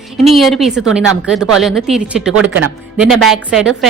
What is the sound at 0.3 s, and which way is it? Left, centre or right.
A woman's voice, centre.